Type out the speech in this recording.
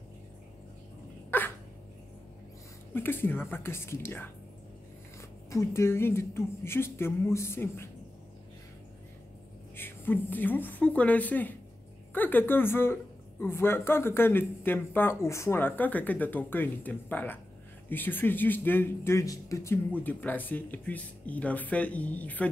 Ah! Mais qu'est-ce qui ne va pas? Qu'est-ce qu'il y a? Pour de rien du tout, juste des mots simples. Vous connaissez, quand quelqu'un veut voir, quand quelqu'un ne t'aime pas au fond là, quand quelqu'un dans ton cœur ne t'aime pas là, il suffit juste d'un petit mot déplacé et puis il fait.